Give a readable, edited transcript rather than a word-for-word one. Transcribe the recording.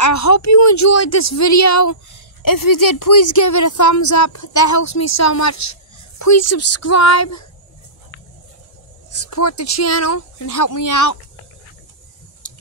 I hope you enjoyed this video. If you did, please give it a thumbs up. That helps me so much. Please subscribe, support the channel, and help me out.